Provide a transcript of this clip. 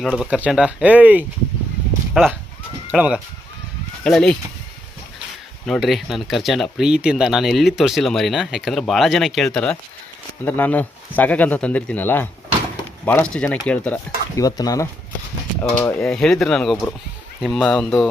ನೋಡ್ಬೇಕು ಕರ್ಚಂಡ. ಏಯ್ ಹೇಳ ಹೇಳ ಮಗ ಹೇಳಲಿ. ನೋಡ್ರಿ, ನನ್ನ ಕರ್ಚಂಡ ಪ್ರೀತಿಯಿಂದ ನಾನು ಎಲ್ಲಿ ತೋರಿಸಿಲ್ಲ ಮರಿನ, ಯಾಕಂದ್ರೆ ಭಾಳ ಜನ ಕೇಳ್ತಾರೆ. ಅಂದ್ರೆ ನಾನು ಸಾಕಕ್ಕಂತ ತಂದಿರ್ತೀನಲ್ಲ, ಭಾಳಷ್ಟು ಜನ ಕೇಳ್ತಾರೆ. ಇವತ್ತು ನಾನು ಹೇಳಿದ್ರು ನನಗೊಬ್ಬರು ನಿಮ್ಮ ಒಂದು.